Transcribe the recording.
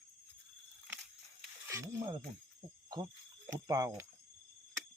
มาแล้วพุ่นเขาขุดปลาออก